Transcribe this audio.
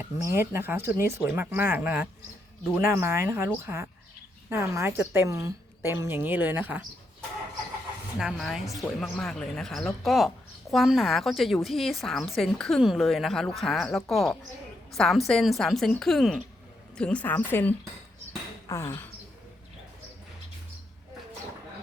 เมตรนะคะ ชุดนี้สวยมากๆนะคะ ดูหน้าไม้นะคะ ลูกค้า หน้าไม้จะเต็มเต็มอย่างนี้เลยนะคะ หน้าไม้สวยมากๆเลยนะคะ แล้วก็ความหนาก็จะอยู่ที่3เซนครึ่งเลยนะคะ ลูกค้าแล้วก็3เซน3เซนครึ่ง ถึง3เซน